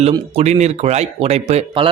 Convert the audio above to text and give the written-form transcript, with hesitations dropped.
குடிநீர் குழாய் உடைப்பு. பல.